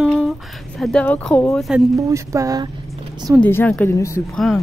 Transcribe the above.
Non, ça dort trop, ça ne bouge pas. Ils sont déjà en train de nous surprendre.